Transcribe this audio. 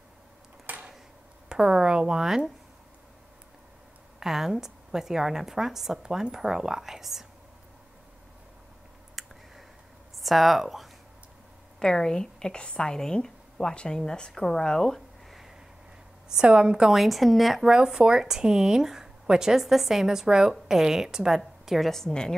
Purl one, and with yarn in front, slip one purlwise. So very exciting watching this grow. So I'm going to knit row 14, which is the same as row 8, but you're just knitting